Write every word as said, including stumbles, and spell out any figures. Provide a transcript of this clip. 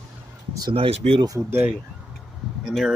It's a nice, beautiful day in Arizona.